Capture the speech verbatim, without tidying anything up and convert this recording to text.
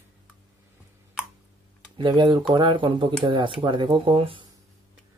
Le voy a edulcorar con un poquito de azúcar de coco.